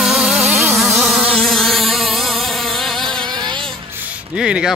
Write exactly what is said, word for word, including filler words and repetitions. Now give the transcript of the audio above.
You ain't got.